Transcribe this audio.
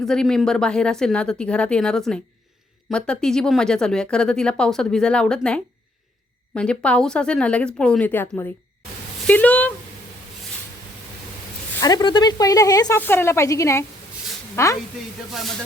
जरी मेंबर बाहेर असेल ना, तर ती घरात येणारच नाही. मग तर तिची पण मजा चालू आहे. खरं तर तिला पावसात भिजायला आवडत नाही, म्हणजे पाऊस असेल ना, लगेच पळून येते आतमध्ये. पिल्लू, अरे प्रथमेश, पहिलं हे साफ करायला पाहिजे की नाही? हा. इथे.